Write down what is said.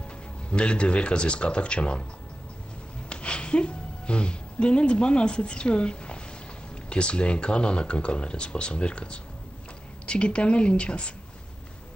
Նելի, դե վեր կաց, ես կատակ չեմ անում։ Դե նենց բան ասացիր, որ Քեզ էլ այնքան անակնկալներ են սպասում, վեր կաց։ Չգիտեմ էլ ինչ ասեմ։